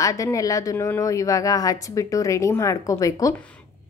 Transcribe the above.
ಅದನ್ನೆಲ್ಲದನ್ನು ಇವಾಗ ಹಚ್ಬಿಟ್ಟು ರೆಡಿ ಮಾಡ್ಕೋಬೇಕು.